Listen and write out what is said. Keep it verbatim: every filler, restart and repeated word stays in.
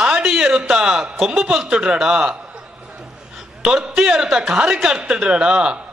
ಆಡಿಯರುತ್ತ ಕೊಂಬು ಪೊಲ್ತುಡ್ರಡ, ತೊರ್ತಿ ಅರುತ ಕಾರು ಕರ್ತುಡ್ರಡ.